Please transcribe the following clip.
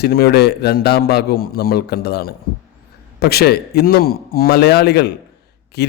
സിനിമയുടെ രണ്ടാം ഭാഗവും നമ്മൾ കണ്ടതാണ്. പക്ഷേ ഇന്നും മലയാളികൾ.